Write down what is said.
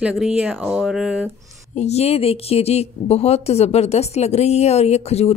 लग रही है। और ये देखिए जी, बहुत ज़बरदस्त लग रही है। और ये खजूर।